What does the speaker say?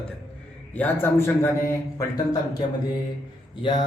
याच अनुषंगाने फलटण तालुक्यामध्ये या.